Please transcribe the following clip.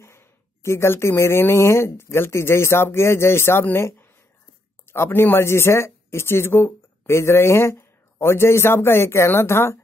कि गलती मेरी नहीं है, गलती जई साहब की है। जई साहब ने अपनी मर्जी से इस चीज़ को भेज रहे हैं। और जई साहब का ये कहना था।